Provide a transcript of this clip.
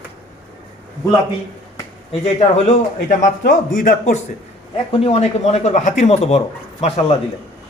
গোলাপি। এই যে এটার হলো, এটা মাত্র 2 দাঁত পড়ছে। এখনই অনেকে মনে করবে হাতির মতো বড়, মাশাআল্লাহ দিলে।